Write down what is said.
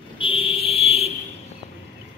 (no speech)